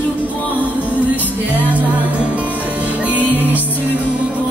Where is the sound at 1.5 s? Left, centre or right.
Right.